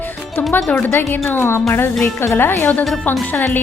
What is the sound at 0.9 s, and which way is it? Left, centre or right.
Speech, left.